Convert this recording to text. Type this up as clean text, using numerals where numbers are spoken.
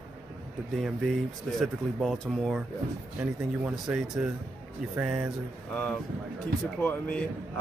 The DMV, specifically Baltimore. Yeah. Anything you want to say to your fans? Keep supporting me.